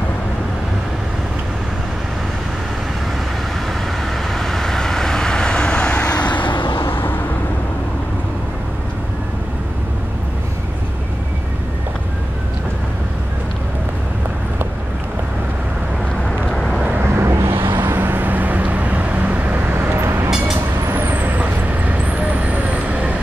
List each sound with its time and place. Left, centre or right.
4.3 s vehicle: centre; by 6.4 s left
6.9 s vehicle: left
16.4 s vehicle: centre
17.0 s vehicle: right
17.7 s vehicle: right
19.7 s vehicle: right